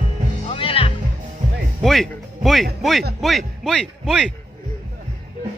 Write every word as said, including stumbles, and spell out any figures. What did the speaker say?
เอาไหมล่ะ บุยบุยบุยบุยบุยบุย.